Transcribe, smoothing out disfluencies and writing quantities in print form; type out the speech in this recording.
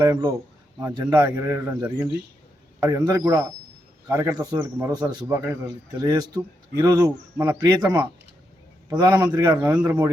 మన జెండా ఎగరేయడం జరిగింది. వారి అందరికీ కూడా కార్యకర్త సోదరులకు మరోసారి శుభాకాంక్షలు తెలియజేస్తూ, ఈరోజు మన ప్రియతమ ప్రధానమంత్రి గారు నరేంద్ర మోడీ.